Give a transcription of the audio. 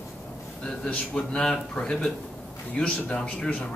This would not prohibit the use of dumpsters and